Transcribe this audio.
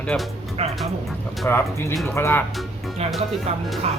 เดิม อ่าครับผม ครับลิงก์อยู่ข้างล่าง งานก็ติดตามข่าว